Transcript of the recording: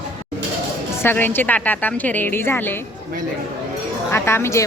सगळ्यांचे ताट आता आमचे रेडी झाले. आता आम्ही.